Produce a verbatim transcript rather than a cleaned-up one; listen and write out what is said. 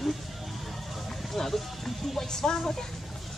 ណាដូចជួយស្វាមក។